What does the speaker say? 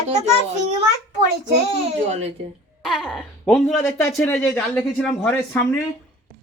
একটা তো শিঙি মাছ পড়েছে। প্রচুর জল হয়েছে। বন্ধুরা দেখতে পাচ্ছেন এই যে জাল রেখেছিলাম ঘরের সামনে।